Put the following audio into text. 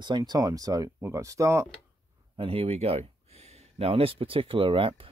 The same time. So we'll go start, and here we go. Now on this particular app,